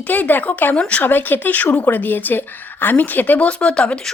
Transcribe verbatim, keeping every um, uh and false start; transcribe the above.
এই দেখো কেমন সবাই খেতে শুরু করে দিয়েছে। আমি খেতে বসবো তবে তো।